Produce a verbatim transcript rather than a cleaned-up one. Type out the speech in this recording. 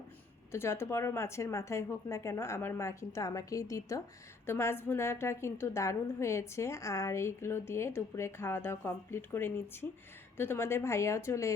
তো যত বড় মাছের মাথায় হোক না কেন আমার মা কিন্তু আমাকেই দিত। তো মাছ ভুনাটা কিন্তু দারুণ হয়েছে। আর এইগুলো দিয়ে দুপুরে খাওয়া দাওয়া কমপ্লিট করে নিচ্ছি। তো তোমাদের ভাইয়াও চলে।